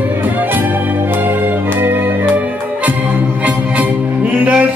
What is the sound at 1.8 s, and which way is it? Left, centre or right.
Music, right.